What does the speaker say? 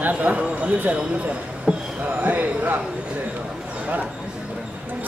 ಒಂದು ನಿಮಿಷ, ಒಂದು ನಿಮಿಷ.